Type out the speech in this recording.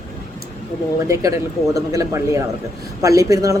അപ്പോൾ ബോബന്റെയൊക്കെ എവിടെയെങ്കിലും കോതമംഗലം പള്ളിയാണ് അവർക്ക്. പള്ളി പെരുന്നാൾ.